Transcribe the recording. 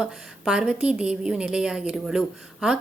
ಪಾರ್ವತೀ ದೇವಿಯು ನೆಲೆಯಾಗಿರುವಳು. ಆ.